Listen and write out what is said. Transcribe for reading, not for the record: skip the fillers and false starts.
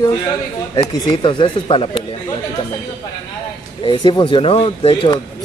Exquisitos, esto es para la pelea prácticamente. Sí funcionó, de hecho.